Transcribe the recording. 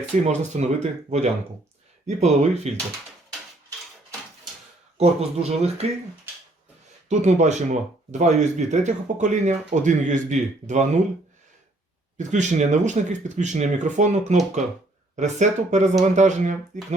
Можна встановити водянку і пиловий фільтр. Корпус дуже легкий. Тут ми бачимо два USB третього покоління, один USB 2.0, підключення навушників, підключення мікрофону, кнопка ресету перезавантаження і кнопка.